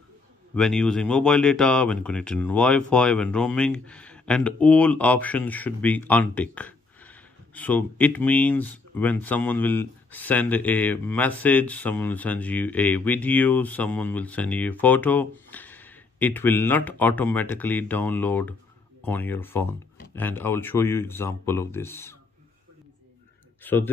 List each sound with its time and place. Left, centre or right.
0.6 s speech: centre
23.6 s speech: centre